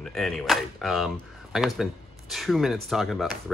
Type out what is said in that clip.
Anyway, I'm gonna spend 2 minutes talking about